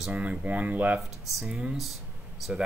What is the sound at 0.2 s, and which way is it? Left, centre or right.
Speech, right.